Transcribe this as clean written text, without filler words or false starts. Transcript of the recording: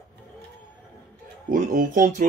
O controle.